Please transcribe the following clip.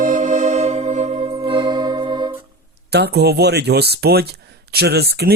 Так говорить Господь через книгу.